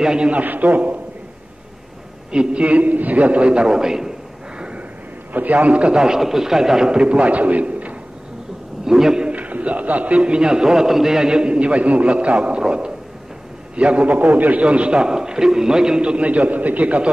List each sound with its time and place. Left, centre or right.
0.0 s a man's voice: centre
0.3 s a man's voice: right
2.3 s a man's voice: right
5.3 s a man's voice: right
5.9 s a man's voice: centre
7.1 s a man's voice: right
8.8 s a man's voice: centre
9.3 s a man's voice: right
14.0 s a man's voice: right
14.6 s a man's voice: right
15.0 s a man's voice: centre
16.0 s a man's voice: right